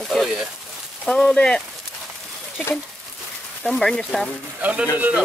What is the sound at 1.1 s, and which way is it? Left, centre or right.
Speech, centre.